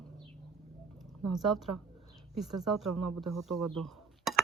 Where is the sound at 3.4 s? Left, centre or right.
Centre.